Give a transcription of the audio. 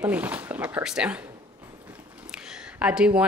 Let me put my purse down. I do want